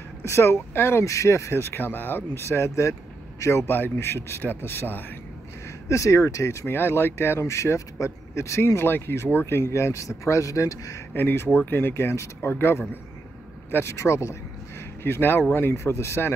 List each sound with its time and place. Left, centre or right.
0.2 s speech: left
5.9 s speech: left
11.1 s speech: left